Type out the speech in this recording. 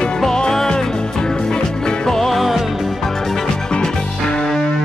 Born, born.